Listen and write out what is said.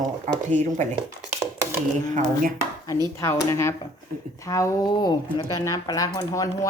เอาเทลงไปเลย เทเฮาเนี่ย อันนี้เทานะคะ เทาแล้วก็น้ำปลาร้าฮ้อนๆ